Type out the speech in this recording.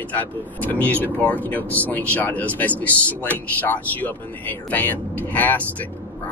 Type of amusement park, you know what the slingshot is. Basically slingshots you up in the air. Fantastic.